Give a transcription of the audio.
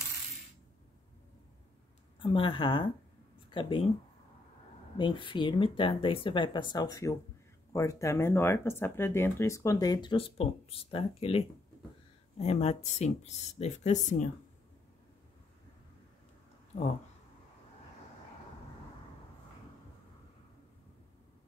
Amarrar, fica bem, bem firme, tá? Daí, você vai passar o fio, cortar menor, passar pra dentro e esconder entre os pontos, tá? Aquele arremate simples. Daí, fica assim, ó. Ó.